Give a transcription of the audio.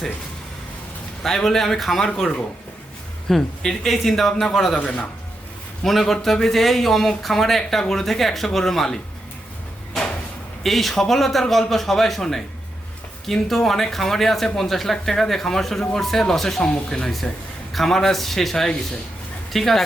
তাই বলে আমি খামার করব, এই চিন্তা ভাবনা করা যাবে না। মনে করতে হবে যে এই অমুক খামারে একটা গরু থেকে 100 গরুর মালিক। এই সফলতার গল্প সবাই শোনে, কিন্তু অনেক খামারি আছে 50 লাখ টাকা দিয়ে খামার শুরু করছে, লসের সম্মুখীন হয়েছে, খামার আজ শেষ হয়ে গেছে। ঠিক আছে।